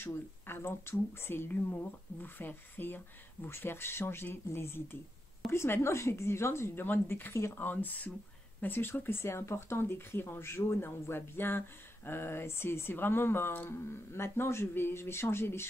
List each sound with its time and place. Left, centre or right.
0.0 s speech: left
7.5 s speech: left